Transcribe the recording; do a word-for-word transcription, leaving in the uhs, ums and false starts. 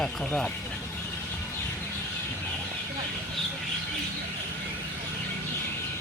นาคราช